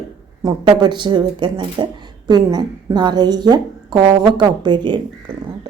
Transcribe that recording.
മുട്ട പൊരിച്ചത് വെക്കുന്നുണ്ട്. പിന്നെ നിറയെ കോവക്ക ഉപ്പേരി എടുക്കുന്നുണ്ട്.